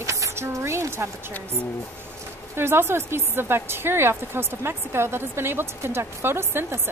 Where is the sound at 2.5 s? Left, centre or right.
Right.